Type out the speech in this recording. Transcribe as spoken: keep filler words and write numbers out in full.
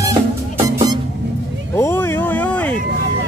Uy, uy, uy.